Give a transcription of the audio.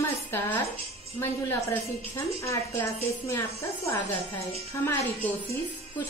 नमस्कार, मंजुला प्रशिक्षण art classes में आपका स्वागत है। हमारी कोशिश कुछ।